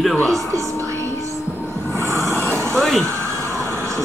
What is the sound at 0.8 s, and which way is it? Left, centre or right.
Music, right.